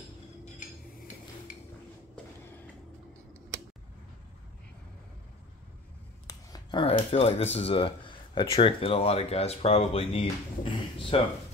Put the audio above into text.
All right, I feel like this is a trick that a lot of guys probably need. So,